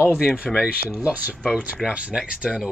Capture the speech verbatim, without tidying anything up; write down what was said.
All the information, lots of photographs and external